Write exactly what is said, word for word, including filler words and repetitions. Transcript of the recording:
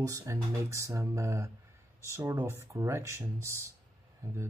And make some uh, sort of corrections. The